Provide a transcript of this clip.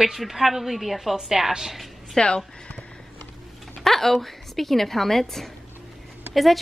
Which would probably be a full stash. So, uh-oh, speaking of helmets, is that